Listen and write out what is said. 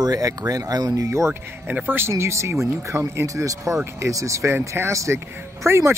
At Grand Island, New York, and the first thing you see when you come into this park is this fantastic, pretty much